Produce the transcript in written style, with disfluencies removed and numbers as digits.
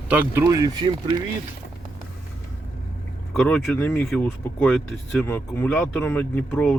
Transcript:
Так, друзі, всім привіт. Коротше, не міг я успокоїтись цими акумуляторами.